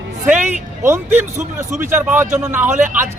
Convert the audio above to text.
সেই অন্তিম সুবিচার পাওয়ার জন্য না হলে আজ।